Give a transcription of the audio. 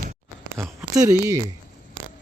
자, 호텔이.